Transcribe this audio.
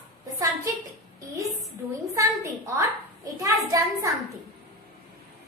The subject is doing something or it has done something.